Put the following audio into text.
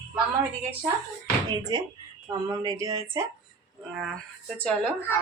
মাম্মা এদিকে এসো, এই যে মাম্মাম রেডি হয়েছে। তো চলো।